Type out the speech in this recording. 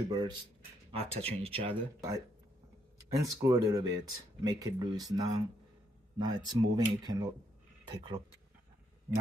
Birds are touching each other. I unscrew a little bit, make it loose. Now it's moving. You can take a look.